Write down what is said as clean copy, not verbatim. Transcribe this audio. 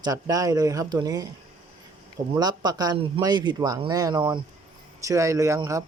จัดได้เลยครับตัวนี้ ผมรับประกันไม่ผิดหวังแน่นอน เชื่อไอเรืองครับ